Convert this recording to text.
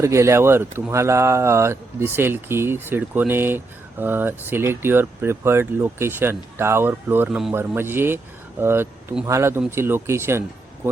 गेल्यावर तुम्हाला दिसेल की सिडकोने "Select your preferred location, tower, floor number", म्हणजे तुम्हाला तुमचे लोकेशन.